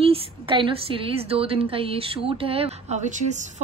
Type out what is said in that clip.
Kind of series. 2 दिन का ये शूट है, which is.